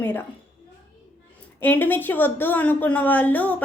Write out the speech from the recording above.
ఎండుమిర్చి వద్దు అనుకున్న వాళ్ళు.